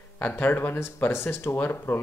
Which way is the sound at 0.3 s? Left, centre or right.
Left.